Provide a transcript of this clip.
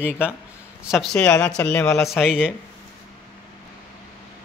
का सबसे ज़्यादा चलने वाला साइज़ है।